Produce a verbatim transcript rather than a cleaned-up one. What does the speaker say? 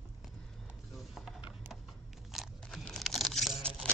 Exactly.